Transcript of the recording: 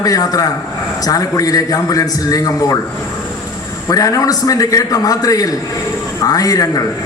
യാത്ര ചാലക്കുടിയിലേക്ക് ആംബുലൻസിൽ നീങ്ങുമ്പോൾ ഒരു അനൗൺസ്മെന്റ് കേട്ട മാത്രയിൽ ആയിരങ്ങൾ.